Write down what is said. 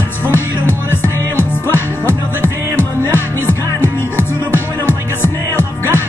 For me to wanna stay in one spot. Another damn monotony's gotten me to the point I'm like a snail. I've got.